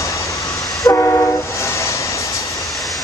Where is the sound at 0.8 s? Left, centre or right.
Left.